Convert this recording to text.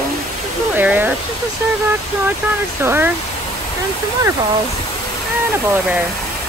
This little area, it's just a Starbucks, an electronics store, and some waterfalls, and a polar bear.